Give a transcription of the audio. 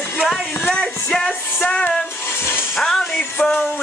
Right, let's yes, sir. Only for.